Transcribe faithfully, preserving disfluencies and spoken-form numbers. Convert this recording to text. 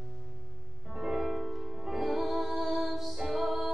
Love so.